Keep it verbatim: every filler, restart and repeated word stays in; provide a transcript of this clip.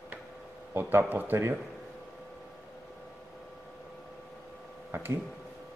O T A P posterior. Aquí.